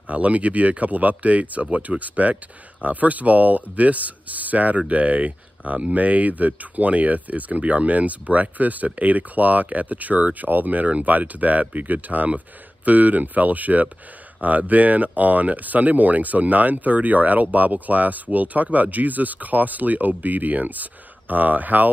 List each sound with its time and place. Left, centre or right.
0.0 s speech: right